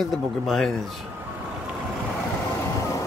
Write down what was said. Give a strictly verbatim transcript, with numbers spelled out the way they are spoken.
Porque imagínense.